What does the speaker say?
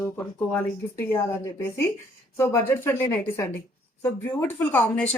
కొనుక్కోవాలి, గిఫ్ట్ ఇవ్వాలని చెప్పేసి. So budget friendly nighties అండి. So beautiful combination.